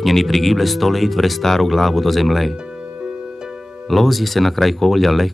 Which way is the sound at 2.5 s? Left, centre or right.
Right.